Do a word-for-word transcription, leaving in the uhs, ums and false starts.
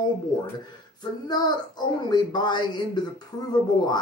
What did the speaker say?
Board for not only buying into the provable lie.